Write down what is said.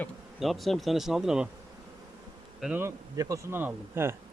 Ne yaptın sen? Bir tanesini aldın ama. Ben onu deposundan aldım. He.